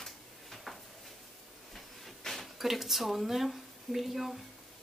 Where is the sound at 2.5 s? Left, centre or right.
Centre.